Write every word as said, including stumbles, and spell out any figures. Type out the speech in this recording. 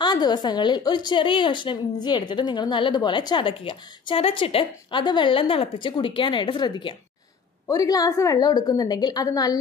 ആ ദിവസങ്ങളിൽ ഒരു ചെറിയ കഷ്ണം ഇഞ്ചി എടുത്തിട്ട് നിങ്ങൾ നല്ലതുപോലെ ചതയ്ക്കുക. ചതച്ചിട്ട് അത് വെള്ളം തിളപ്പിച്ച് കുടിക്കാനായിട്ട് ശ്രദ്ധിക്കുക. ഒരു ഗ്ലാസ് വെള്ളം എടുക്കുന്നുണ്ടെങ്കിൽ അത് നല്ല